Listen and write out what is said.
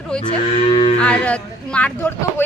রয়েছে। আর মারধর তো।